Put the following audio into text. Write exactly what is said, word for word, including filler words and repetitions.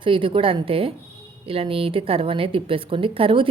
So ఇది కూడా అంతే, ఇలా నీట్ కర్వ్ అనేది తిప్పేసుకోండి. కరువు.